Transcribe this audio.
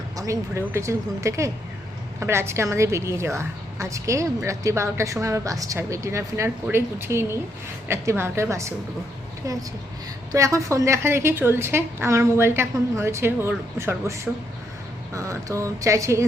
অনেক ভোরে উঠেছি ঘুম থেকে। আবার আজকে আমাদের বেরিয়ে যাওয়া, আজকে রাত্রি 12টার সময় আবার বাস ছাড়বে। ডিনার ফিনার করে গুছিয়ে নিয়ে রাত্রি 12টায় বাসে উঠবো, ঠিক আছে। তো এখন ফোন দেখা দেখি চলছে। আমার মোবাইলটা এখন হয়েছে ওর সর্বস্ব। তো চাইছি।